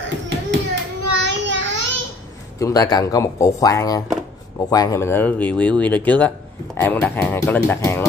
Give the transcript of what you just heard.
Chúng ta cần có một bộ khoan nha. Bộ khoan thì mình đã review video trước á. Ai muốn đặt hàng thì có link đặt hàng luôn.